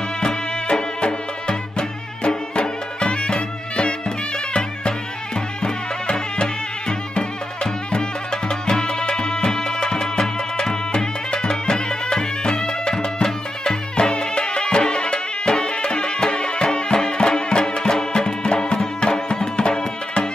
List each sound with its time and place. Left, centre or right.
0.2 s music: left